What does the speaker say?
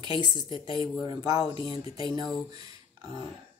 Cases that they were involved in that they know.